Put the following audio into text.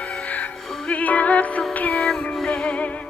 우리 약속했는데.